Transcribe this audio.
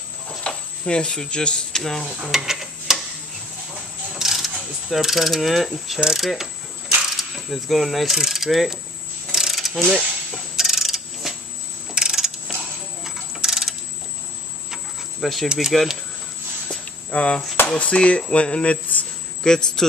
Yeah, so just now start pressing it and check it. It's going nice and straight on it. That should be good. You'll see it when it gets to